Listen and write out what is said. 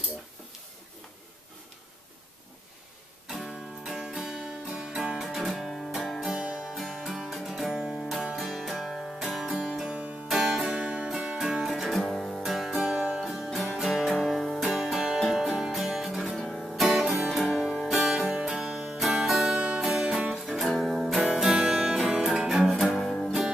(no speech)